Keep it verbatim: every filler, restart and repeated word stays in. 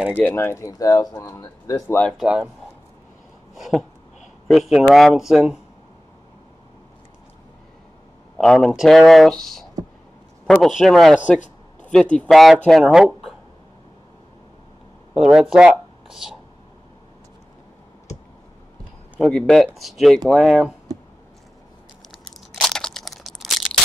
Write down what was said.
Gonna get nineteen thousand in this lifetime. Christian Robinson, Armenteros, Purple Shimmer out of six fifty-five, Tanner Houck for the Red Sox. Mookie Betts, Jake Lamb.